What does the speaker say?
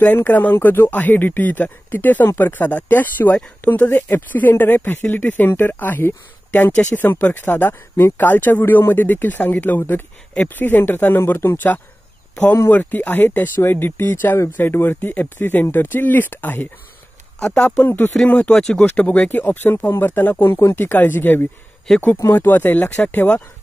क्रमांक जो आहे DTEचा तिथे संपर्क साधा. त्याशिवाय तुमचं जे FC centre आहे, फॅसिलिटी सेंटर आहे, त्यांच्याशी संपर्क साधा. मी कालच्या व्हिडिओमध्ये देखील सांगितलं होतं की FC सेंटरचा नंबर तुमच्या फॉर्मवरती आहे, त्याशिवाय DTEच्या वेबसाईटवरती FC सेंटरची लिस्ट आहे. आता आपण दुसरी महत्त्वाची गोष्ट बघूया की ऑप्शन फॉर्म भरताना कोणकोणती काळजी घ्यावी. हे खूप महत्त्वाचं आहे, लक्षात ठेवा.